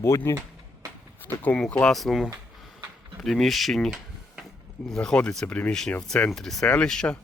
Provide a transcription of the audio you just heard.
Будні в такому класному приміщенні. Знаходиться приміщення в центрі селища.